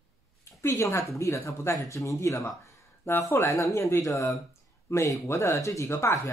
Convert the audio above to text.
毕竟它独立了，它不再是殖民地了嘛。那后来呢，面对着美国的这几个霸权。